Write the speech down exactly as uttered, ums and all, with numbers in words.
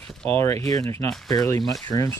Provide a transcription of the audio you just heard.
All right here, and there's not fairly much room.